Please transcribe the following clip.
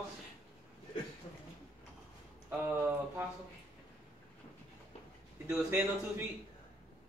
Possum. You do it stand on 2 feet?